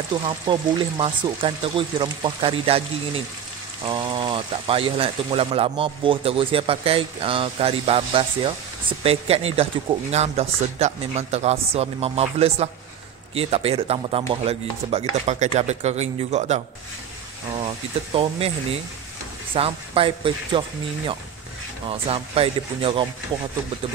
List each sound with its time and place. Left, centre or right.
0.1 s speech: centre
3.8 s speech: centre
18.1 s speech: right
21.8 s speech: right